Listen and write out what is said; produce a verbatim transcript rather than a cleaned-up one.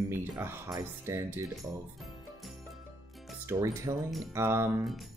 Meet a high standard of storytelling. Um,